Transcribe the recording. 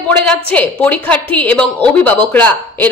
পড়ে যাচ্ছে পরীক্ষার্থী এবং অভিভাবকরা। এর।